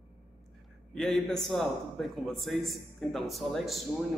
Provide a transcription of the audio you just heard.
E aí pessoal, tudo bem com vocês? Então, sou Alex Júnior.